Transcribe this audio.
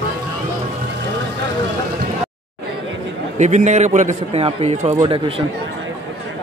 ये विंध्यनगर का पूरा देख सकते हैं यहाँ पे, ये थोड़ा बहुत डेकोरेशन।